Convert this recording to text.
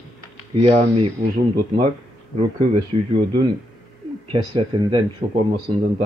Kıyami uzun tutmak, rükû ve sücudun kesretinden, çok olmasından.